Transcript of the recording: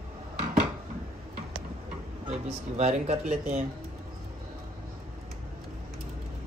ये भी इसकी वायरिंग कर लेते हैं।